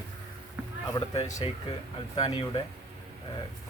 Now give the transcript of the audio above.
അവിടുത്തെ ഷെയ്ഖ് അൽത്താനിയുടെ.